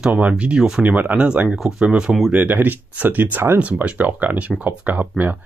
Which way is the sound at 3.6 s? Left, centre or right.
Right.